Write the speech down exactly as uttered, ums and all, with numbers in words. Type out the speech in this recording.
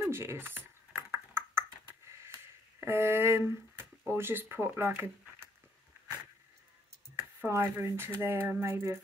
Oranges. Um, or just put like a fiver into there and maybe a